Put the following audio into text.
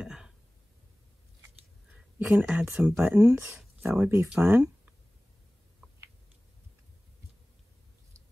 You can add some buttons. That would be fun.